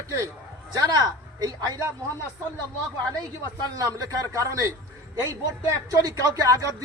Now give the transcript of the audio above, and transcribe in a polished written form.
যারা এই I love Muhammad সাল্লাল্লাহু আলাইহি ওয়াসাল্লাম লেখার কারণে এই বোর্ডটা অ্যাকচুয়ালি কাউকে আঘাত।